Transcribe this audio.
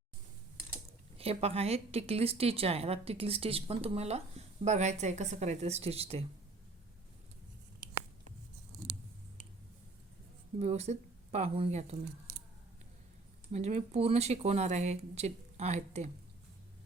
हे पहा, हे टिकली स्टिच आहे. आता टिकली स्टिच पण तुम्हाला बघायचं आहे कसं करायचं स्टिच ते व्यवस्थित पाहून घ्या तुम्ही. म्हणजे मी पूर्ण शिकवणार आहे जे आहेत ते.